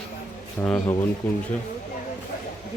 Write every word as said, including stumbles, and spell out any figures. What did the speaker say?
આ હવન કુંડ છે.